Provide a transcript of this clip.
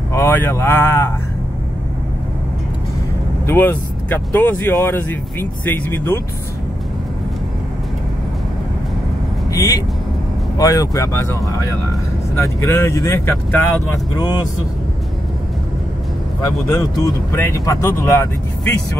Olha lá. 14 horas e 26 minutos. E olha o Cuiabazão lá, olha lá. Cidade grande, né? Capital do Mato Grosso. Vai mudando tudo, prédio pra todo lado. É difícil.